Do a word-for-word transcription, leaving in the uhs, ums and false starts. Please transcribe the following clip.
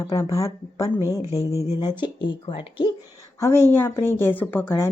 આપણા ભાત પણ મેં લઈ લીધેલા છે એક વાટકી. હવે અહીંયા આપણે ગેસ ઉપર કઢાઈ.